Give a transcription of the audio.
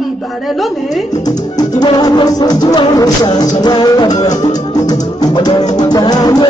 Ìbà rẹ lónìí. Ìwọ ló fojú ọ̀run ṣàṣàlá lọ́wọ́ ọlọ́run àgbáyé.